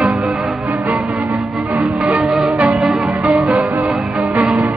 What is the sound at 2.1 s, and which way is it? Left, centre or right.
Music, centre.